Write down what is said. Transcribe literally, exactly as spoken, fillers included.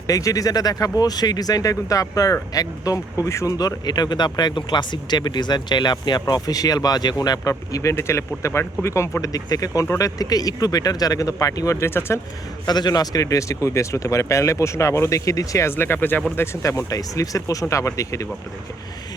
Next যে ডিজাইনটা দেখাবো সেই ডিজাইনটা কিন্তু আপনার একদম খুবই সুন্দর। এটাও কিন্তু আপনার একদম ক্লাসিক টাইপের ডিজাইন, চাইলে আপনি আপনার অফিসিয়াল বা যে কোনো আপনার ইভেন্টে চাইলে পড়তে পারেন। খুবই কমফোর্টের দিক থেকে কন্ট্রোলের থেকে একটু বেটার। যারা কিন্তু party wear dress চাচ্ছেন তাদের জন্য আজকের এই ড্রেসটি খুবই বেস্ট হতে পারে। প্যানেলের পোর্শনটা আবারও দেখিয়ে দিচ্ছি, অ্যাজ লাইক আপনি যেমন দেখছেন তেমনটাই। স্লিভসের পোর্শনটা আবার দেখিয়ে দেবো আপনাদেরকে।